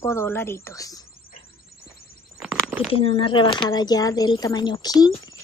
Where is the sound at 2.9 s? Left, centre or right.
Left.